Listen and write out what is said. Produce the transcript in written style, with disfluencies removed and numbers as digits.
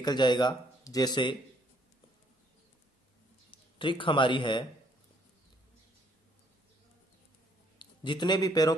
निकल जाएगा। जैसे ट्रिक हमारी है, जितने भी पैरों।